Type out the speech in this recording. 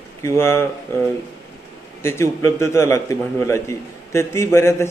किंवा त्याची उपलब्धता लागते भांडवलाची, तर ती बऱ्याचदा.